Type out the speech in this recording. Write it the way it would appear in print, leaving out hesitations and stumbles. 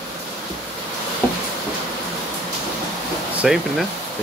Sempre, né?